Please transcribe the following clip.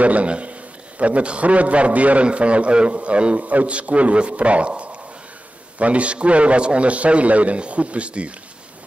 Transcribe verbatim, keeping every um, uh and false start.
Leerlinge wat met groot waardering van hul, hul, hul oud skoolhoof praat, want die skool was onder sy leiding goed bestuur.